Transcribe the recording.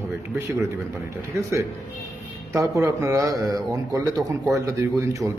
হবে, একটু বেশি করে দিবেন পানিটা, ঠিক আছে? তারপর আপনারা অন করলে তখন কয়েলটা দীর্ঘদিন চলবে।